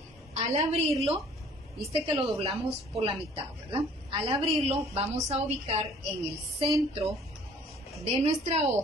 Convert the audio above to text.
Al abrirlo, viste que lo doblamos por la mitad, ¿verdad? Al abrirlo vamos a ubicar en el centro de nuestra hoja.